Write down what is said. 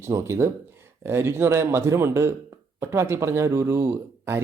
നോക്കിയത്. രുചി എന്ന് പറയാൻ മധുരമുണ്ട്. ഒറ്റ വാക്കിൽ പറഞ്ഞാൽ ഒരു.